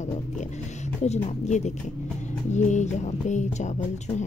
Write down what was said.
होती है। तो जनाब ये देखें, ये यहाँ पे चावल जो हैं।